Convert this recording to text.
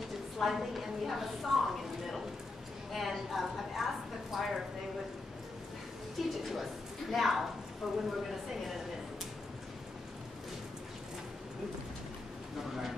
It slightly, and we have a song in the middle. And I've asked the choir if they would teach it to us now for when we're going to sing it in a minute. Number 9.